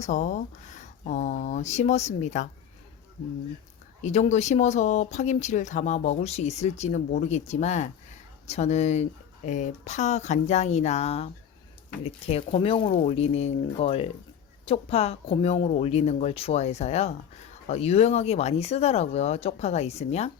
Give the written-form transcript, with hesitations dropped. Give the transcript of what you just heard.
심었습니다. 이 정도 심어서 파김치를 담아 먹을 수 있을지는 모르겠지만 저는 파 간장이나 이렇게 고명으로 올리는 걸, 쪽파 고명으로 올리는 걸 좋아해서요. 유용하게 많이 쓰더라고요. 쪽파가 있으면.